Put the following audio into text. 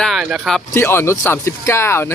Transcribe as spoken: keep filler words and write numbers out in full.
ได้นะครับ ที่อ่อนนุชสามสิบเก้า